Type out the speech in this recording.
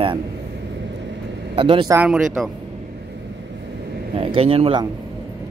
Ayan. At doon istahan mo rito. Ayan, ganyan mo lang.